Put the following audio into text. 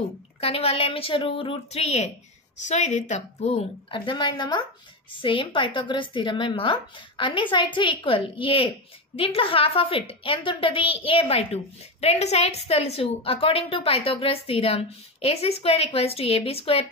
కానీ వాళ్ళు ఏమి ఇచ్చారు? √3a. So ఇది తప్పు. అర్థమైందమ్మా? సేమ్ పైథాగరస్ థీరమేమా, అన్ని సైడ్స్ ఈక్వల్. ఏ దీంట్లో half of it ఎంత ఉంటుంది? A by 2. రెండు సైడ్స్ తెలుసు. According to Pythagoras theorem AC square equals to AB square.